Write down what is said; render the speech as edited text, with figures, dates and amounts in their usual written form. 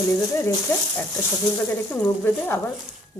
ব্যাগে রেখে, একটা শপিং ব্যাগে রেখে মুখ বেঁধে আবার।